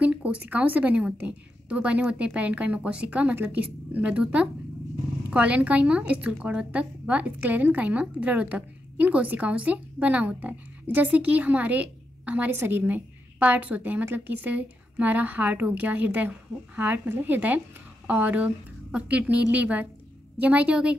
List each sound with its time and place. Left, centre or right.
0.0 s a woman's voice: centre